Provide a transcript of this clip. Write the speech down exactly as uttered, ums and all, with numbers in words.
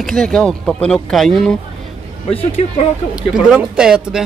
Que legal, Papai Noel caindo. Mas isso aqui coloca o quê? Pendurando no teto, né?